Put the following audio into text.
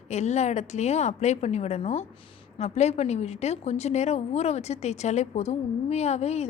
எல்லா இடத்துலையும் அப்ளை பண்ணி விடணும். அப்ளை பண்ணி விட்டுட்டு கொஞ்சம் நேரம் ஊற வச்சு தேய்ச்சாலே போதும். உண்மையாகவே இது.